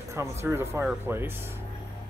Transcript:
Come through the fireplace.